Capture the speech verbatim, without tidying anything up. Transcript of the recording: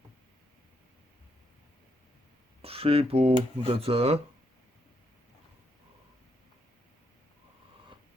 trzy i pół D C.